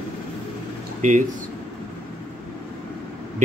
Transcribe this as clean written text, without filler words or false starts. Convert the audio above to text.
is.